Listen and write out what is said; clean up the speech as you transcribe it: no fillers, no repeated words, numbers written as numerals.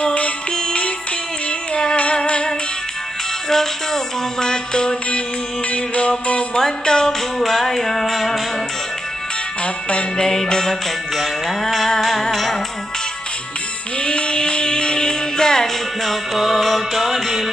Kisia Roto mo matoni romo mantau buaya. Apandai do makan jalan. Ninjanit no ko.